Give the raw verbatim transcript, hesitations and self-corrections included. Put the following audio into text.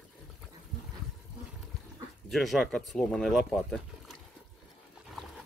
Держак от сломанной лопаты.